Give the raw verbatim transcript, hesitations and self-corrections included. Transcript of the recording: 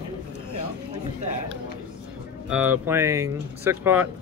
Uh, playing six pot.